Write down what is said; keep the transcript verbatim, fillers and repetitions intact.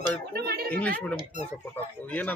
ಆಯ್ತು, English ಮೀಡಿಯಮ್ಗೂ support ಆಗ್ತು. ಏನಂತ.